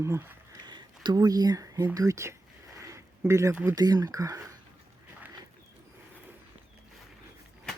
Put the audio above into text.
Туї йдуть біля будинка.